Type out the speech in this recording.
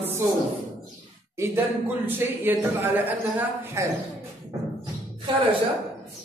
الصوف. إذا كل شيء يدل على أنها حال. خرج.